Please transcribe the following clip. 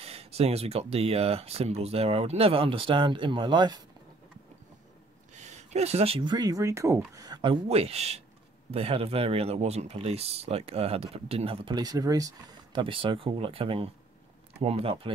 Seeing as we got the symbols there, I would never understand in my life. This is actually really, really cool. I wish they had a variant that wasn't police, like didn't have the police liveries. That'd be so cool, like having one without police.